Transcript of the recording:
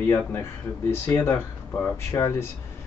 Приятных беседах, пообщались.